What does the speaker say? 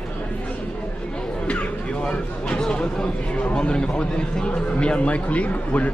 You are also welcome. If you are wondering about anything, me and my colleague will